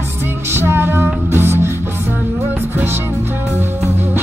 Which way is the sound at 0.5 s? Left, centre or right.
Right.